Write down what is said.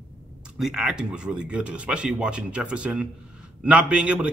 The acting was really good too, especially watching Jefferson not being able to